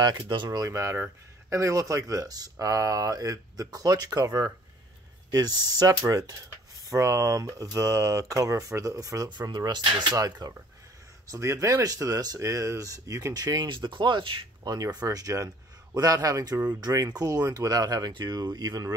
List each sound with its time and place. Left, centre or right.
0.0 s speech: right
0.6 s speech: right
5.3 s speech: right
9.3 s speech: right
10.1 s speech: right
11.2 s speech: right
12.4 s speech: right
13.7 s speech: right
14.6 s speech: right
15.0 s speech: right
18.1 s speech: right